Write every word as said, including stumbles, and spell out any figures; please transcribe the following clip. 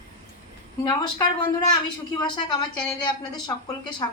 নমস্কার বন্ধুরা, আমি সুখী বসাক, আমার চ্যানেলে আপনাদের সকলকে স্বাগত।